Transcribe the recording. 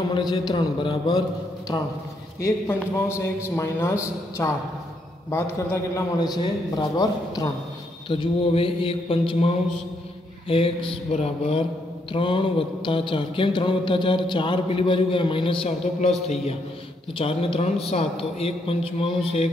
મળે છે? 3 બરાબર 3. એક પંચમાંશ એક્સ માઇનસ 4 બાદ કરતાં કેટલા મળે છે? બરાબર 3. તો જુઓ હવે, એક પંચમાંશ એક્સ બરાબર 3 વત્તા 4. કેમ 3 વત્તા 4? 4 પેલી બાજુ ગયા, માઇનસ 4 તો પ્લસ થઈ ગયા, તો 4 ને 3 7, તો એક પંચમાંશ એક્સ.